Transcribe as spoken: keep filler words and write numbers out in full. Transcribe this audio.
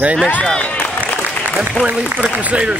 They make that one. ten point lead for the Crusaders.